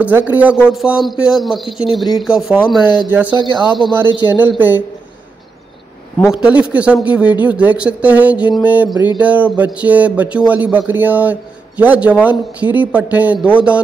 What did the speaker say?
Zakaria goat farm पर मक्खी चीनी ब्रीड का फार्म है। जैसा कि आप हमारे चैनल पे मुख्तलिफ़ किस्म की वीडियोस देख सकते हैं, जिनमें ब्रीडर बच्चे, बच्चों वाली बकरियां या जवान खीरी पट्ठें, दो दांत।